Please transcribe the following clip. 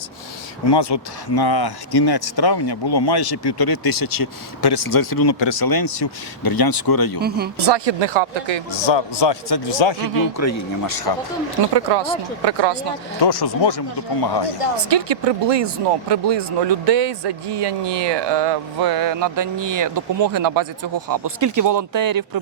У нас от на кінець травня було майже 1,5 тисячі зареєстровано переселенців Бердянського району. Західний хаб такий. Це в Західній Україні наш хаб. Ну прекрасно, прекрасно. То, що зможемо, допомагаємо. Скільки приблизно людей задіяні в наданні допомоги на базі цього хабу? Скільки волонтерів?